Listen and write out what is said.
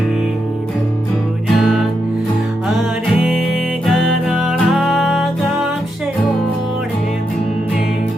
തീരത്തു ഞാൻ അനേക നാളാകാംക്ഷയോടെ നിന്നെ.